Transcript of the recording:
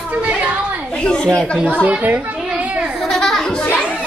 Yeah, can you see okay?